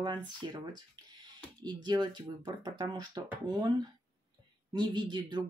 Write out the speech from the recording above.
Балансировать и делать выбор, потому что он не видит другого.